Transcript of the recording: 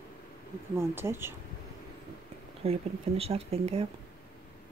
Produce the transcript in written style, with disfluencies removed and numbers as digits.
Come on, Stitch. Hurry up and finish that finger.